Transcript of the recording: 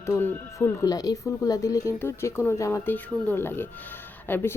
ফুলগুলা, এই ফুলগুলা দিলে কিন্তু যে কোনো জামাতেই সুন্দর লাগে। আর বিশেষ।